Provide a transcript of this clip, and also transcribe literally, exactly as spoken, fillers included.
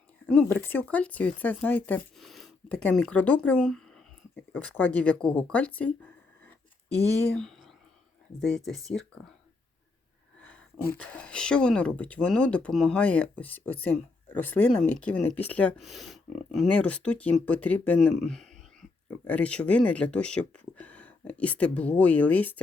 Ну, брексіл кальцію — це, знаєте, таке мікродобриво, в складі якого кальцій і, здається, сірка. От. Що воно робить? Воно допомагає ось оцим рослинам, які вони після вони ростуть, їм потрібен речовини для того, щоб і стебло, і листя.